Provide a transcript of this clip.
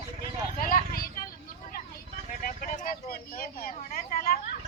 चला.